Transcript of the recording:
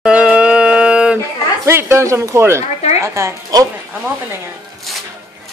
Wait, Dennis, I'm recording. Our turn? Okay. Oh. I'm opening it.